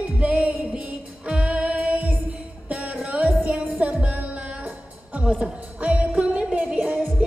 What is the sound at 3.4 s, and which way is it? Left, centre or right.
Music, centre.